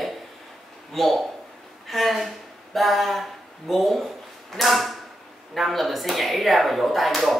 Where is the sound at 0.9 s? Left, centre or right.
Centre.